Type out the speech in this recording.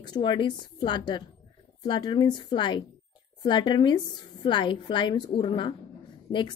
Next word is flutter. Flutter means fly. Flutter means fly. Fly means उड़ना। Next.